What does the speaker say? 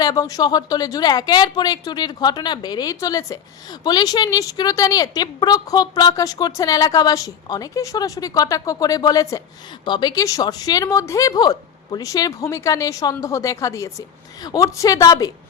এবং শহরতলি জুড়ে একের পর এক চুরির ঘটনা বেড়েই চলেছে। পুলিশের নিষ্ক্রিয়তা নিয়ে তীব্র ক্ষোভ প্রকাশ করছেন এলাকাবাসী। অনেকে সরাসরি কটাক্ষ করে বলেছেন, তবে কি সর্ষের মধ্যেই ভূত? পুলিশের ভূমিকা নিয়ে সন্দেহ দেখা দিয়েছে। উঠছে দাবি।